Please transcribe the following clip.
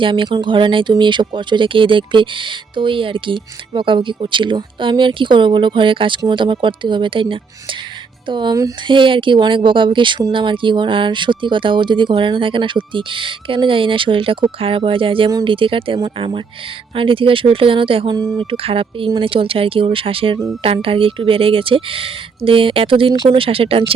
যে আমি এখন ঘরে নাই, তুমি এসব করছো যে কে দেখবে, তো ওই আর কি বকাবকি করছিল। তো আমি আর কি করবো বলো, ঘরের কাজকর্ম তো আমার করতে হবে, তাই না? তো এই আর কি অনেক বকাবকি শুনলাম আর কি। আর সত্যি কথা, ও যদি ঘরে না থাকে না, সত্যি কেন জানি না শরীরটা খুব খারাপ হয়ে যায়, যেমন ঋতিকার তেমন আমার। আর ঋতিকার শরীরটা জানো তো এখন একটু খারাপই মানে চলছে আর কি, ওর শ্বাসের টানটা আর কি একটু বেড়ে গেছে। দিয়ে এতদিন কোনো শ্বাসের টান।